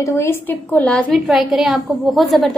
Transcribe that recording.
तो इस टिप को लाजमी ट्राई करें, आपको बहुत ज़बरदस्त।